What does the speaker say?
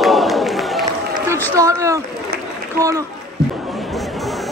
Good start there. Corner.